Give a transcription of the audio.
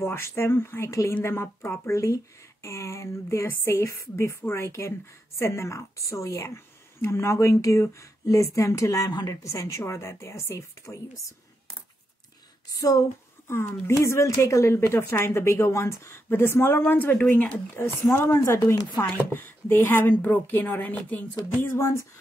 Wash them, I clean them up properly, and they're safe before I can send them out. So yeah, I'm not going to list them till I'm 100% sure that they are safe for use. So these will take a little bit of time, the bigger ones, but the smaller ones are doing fine. They haven't broken or anything. So these ones